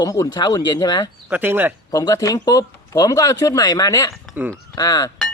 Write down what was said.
ผมอุ่นเช้าอุ่นเย็นใช่ไหม ก็ทิ้งเลย ผมก็ทิ้งปุ๊บ ผมก็เอาชุดใหม่มาเนี้ย อืม